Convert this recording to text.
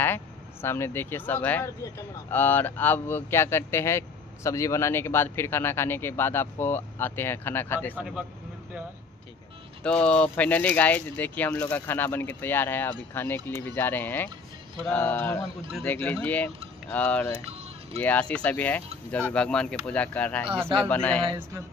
है सामने देखिए सब है। और अब क्या करते हैं, सब्जी बनाने के बाद फिर खाना खाने के बाद आपको आते हैं खाना खाते समय। मिलते हैं। ठीक है। तो फाइनली गाइस देखिए हम लोग का खाना बन के तैयार है, अभी खाने के लिए भी जा रहे हैं। थोड़ा भगवान को दे देख लीजिए। और ये आशीष अभी है जो अभी भगवान की पूजा कर रहा है, जिसमें बना है। इसमें।